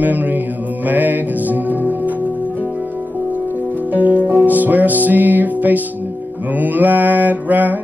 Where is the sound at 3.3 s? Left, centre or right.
Right.